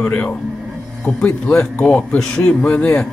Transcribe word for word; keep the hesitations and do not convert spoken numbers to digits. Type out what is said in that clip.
Купить легко, пиши мне.